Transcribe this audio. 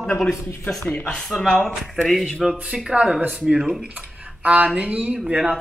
Neboli spíš přesněji astronaut, který již byl třikrát ve vesmíru a nyní je na